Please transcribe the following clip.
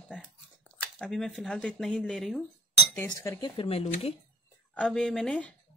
अभी मैं फ़िलहाल तो इतना ही ले रही हूँ, टेस्ट करके फिर मैं लूँगी। अब ये मैंने